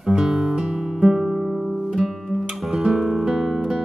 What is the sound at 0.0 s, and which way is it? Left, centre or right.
Music, centre.